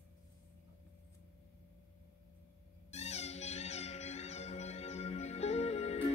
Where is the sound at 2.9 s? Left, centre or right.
Left.